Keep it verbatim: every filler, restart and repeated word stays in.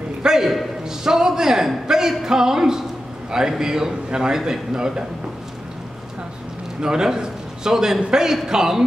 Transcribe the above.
Faith. So then, faith comes, I feel and I think. No, it doesn't. No, it doesn't. So then faith comes.